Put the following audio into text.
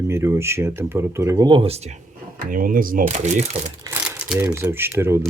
Вимірювачі температури вологості. І вони знов приїхали. Я їх взяв 4.